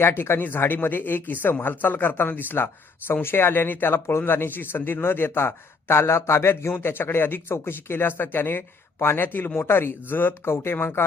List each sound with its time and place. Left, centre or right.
0.0 s speech: left